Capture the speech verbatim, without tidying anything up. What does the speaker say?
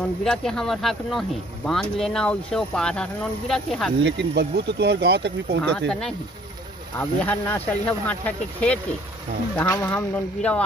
नोनबिरा के हमार हक नो है बांध लेना वैसे पार हर नोनबिरा के हक। लेकिन बदबू तो तुम्हारे गांव तक भी पहुंचा हाँ तो नहीं। अब यह ना सलिया भाठा के खेत है तो हम हम नोनबिरा।